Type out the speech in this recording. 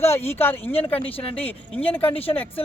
ఈ car engine condition అండి. Engine condition.